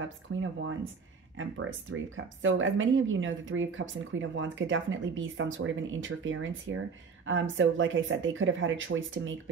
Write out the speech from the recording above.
Cups, Queen of Wands, Empress, Three of Cups. So as many of you know, the Three of Cups and Queen of Wands could definitely be some sort of an interference here. So like I said, they could have had a choice to make.